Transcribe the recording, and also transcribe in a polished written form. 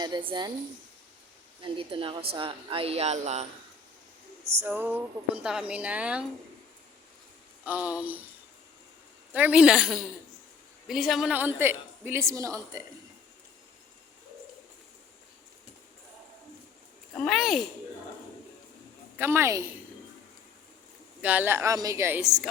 Netizen, nandito na ako sa Ayala. So, pupunta kami ng terminal. Bilisan mo na unti. Bilis mo na unti. Kamay! Kamay. Gala kami, guys.